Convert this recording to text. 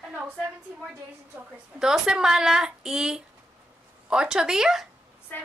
No, 17 more days until Christmas. 2 semanas y 8 días.